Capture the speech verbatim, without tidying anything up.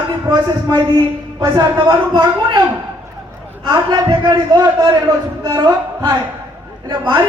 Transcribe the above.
પ્રોસેસમાંથી પસાર થવાનું પાકું ને એમ આટલા ઠેકાણી દો ત્યારે એનો છુટકારો થાય. એટલે મારી.